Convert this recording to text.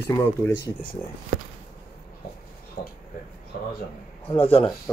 してもらうと嬉しいですね。花じゃない。花じゃない。